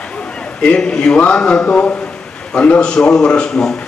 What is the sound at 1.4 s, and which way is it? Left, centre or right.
A man's voice, left.